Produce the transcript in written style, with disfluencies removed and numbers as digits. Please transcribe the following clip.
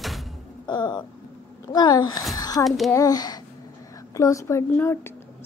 हार गए। Close but not.